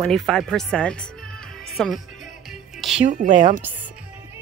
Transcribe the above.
25%. Some cute lamps.